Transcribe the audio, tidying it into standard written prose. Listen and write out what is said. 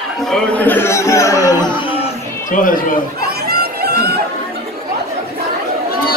오케이, 오케이. 좋아요, 좋아요.